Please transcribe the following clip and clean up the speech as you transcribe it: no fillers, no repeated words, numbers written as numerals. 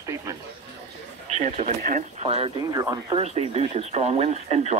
Statement. Chance of enhanced fire danger on Thursday due to strong winds and dry.